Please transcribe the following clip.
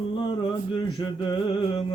Yollara düştün.